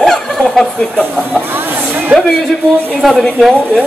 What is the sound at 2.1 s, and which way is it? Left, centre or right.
Speech, right.